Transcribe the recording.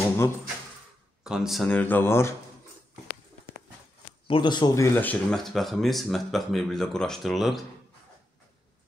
Olunub. Kondisioner də var. Burada solda yerləşir mətbəximiz. Mətbəx mebeli də quraşdırılıb.